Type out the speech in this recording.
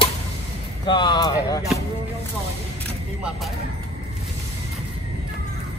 Trời ơi. Vòng luôn không rồi. Nhưng mà phải.